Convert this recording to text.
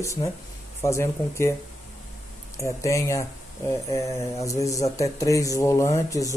Né? Fazendo com que tenha às vezes até três volantes.